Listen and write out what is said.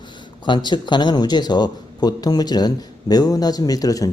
관측 가능한 우주에서 보통 물질은 매우 낮은 밀도로.